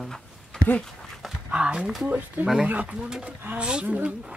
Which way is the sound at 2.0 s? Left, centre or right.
Right.